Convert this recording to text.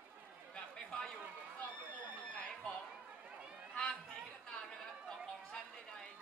แบบไม่ว่าอยู่ซอกทุกมุมตรงไหนของ ห้างนี้ก็ตามนะครับของชั้นใดๆ